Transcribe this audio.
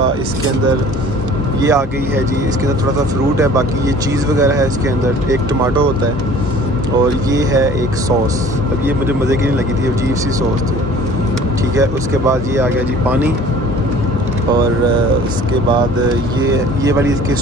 इसके अंदर ये आ गई है जी, इसके अंदर थोड़ा सा फ्रूट है, बाकी ये चीज़ वगैरह है इसके अंदर, एक टमाटो होता है, और ये है एक सॉस। अब ये मुझे मज़े की नहीं लगी थी, अजीब सी सॉस थी, ठीक है। उसके बाद ये आ गया जी पानी, और उसके बाद ये वाली इसके।